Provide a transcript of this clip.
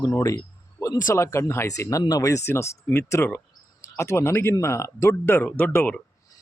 ನೋಡಿ, ಒಂದು ಸಲ ಕಣ್ಣು ಹಾಯಿಸಿ. ನನ್ನ ವಯಸ್ಸಿನ ಮಿತ್ರರು ಅಥವಾ ನನಗಿನ್ನ ದೊಡ್ಡವರು.